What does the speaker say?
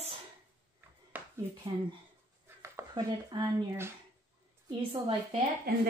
You can put it on your easel like that, and